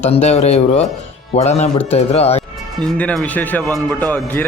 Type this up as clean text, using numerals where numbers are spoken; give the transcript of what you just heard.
ತಂದೆಯವರೇ ಇವರು ವಡನ ಬಿಡ್ತಾಯಿದ್ರು. ಇಂದಿನ ವಿಶೇಷ ಬಂದ್ಬಿಟ್ಟು.